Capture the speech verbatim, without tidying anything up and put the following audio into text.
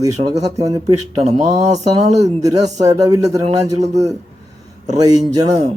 ജഗദീഷിനോടൊക്കെ സത്യം പറഞ്ഞപ്പോൾ ഇഷ്ടമാണ്. മാസനാള് എന്ത് രസമായിട്ടാണ് വില്ലത്തരങ്ങൾ കാണിച്ചിട്ടുള്ളത്. റേഞ്ചാണ്.